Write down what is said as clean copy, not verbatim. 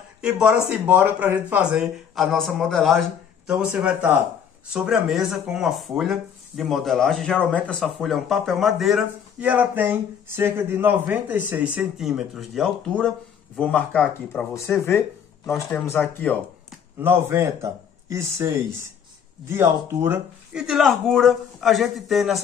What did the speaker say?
E bora embora para a gente fazer a nossa modelagem. Então você vai estar sobre a mesa com uma folha de modelagem. Geralmente essa folha é um papel madeira e ela tem cerca de 96 centímetros de altura. Vou marcar aqui para você ver. Nós temos aqui, ó, 96 de altura e de largura a gente tem nessa